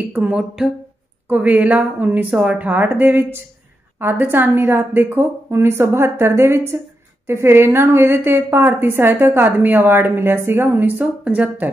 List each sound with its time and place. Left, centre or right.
0.1 s a woman's voice: centre